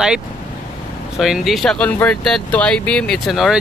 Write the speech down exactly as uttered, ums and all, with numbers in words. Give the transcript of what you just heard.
Type. So hindi siya converted to I-beam, it's an original.